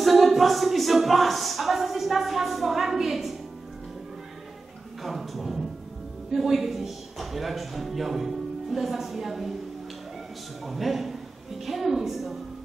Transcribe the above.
Ce n'est pas ce qui se passe. Aber es ist nicht das, was vorangeht. Calme-toi. Beruhige dich. Et là, tu dis, Yahweh, Und dann sagst du, Yahweh, on se connaît. Wir kennen uns doch.